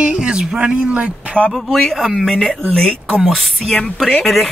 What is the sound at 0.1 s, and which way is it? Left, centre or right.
Speech, right.